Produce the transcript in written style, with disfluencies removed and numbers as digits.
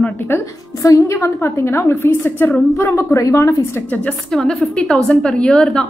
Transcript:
Aeronautical. So இங்கே வந்து பார்த்தீங்கன்னா உங்களுக்கு ஃபீஸ் ஸ்ட்ரக்சர் ரொம்ப ரொம்ப குறைவான fees structure, just வந்து 50,000 பர் இயர் தான்.